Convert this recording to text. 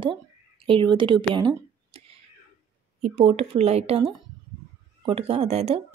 70 രൂപയാണ്. ഈ പോട്ട് ഫുള്ളായിട്ടാണ് കൊടുക്കുക. അതായത്.